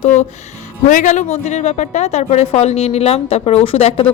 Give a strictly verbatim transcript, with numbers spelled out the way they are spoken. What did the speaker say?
তো হয়ে গেল মন্দিরের ব্যাপারটা। তারপরে ফল নিয়ে নিলাম, তারপরে ওষুধ একটা।